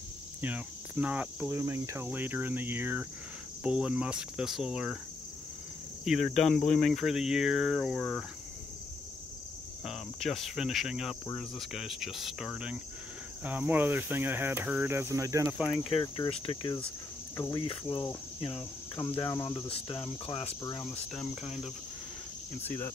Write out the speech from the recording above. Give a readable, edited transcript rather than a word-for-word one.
You know, it's not blooming till later in the year. Bull and musk thistle are either done blooming for the year or just finishing up, whereas this guy's just starting. One other thing I had heard as an identifying characteristic is the leaf will, you know, come down onto the stem, clasp around the stem kind of. You can see that.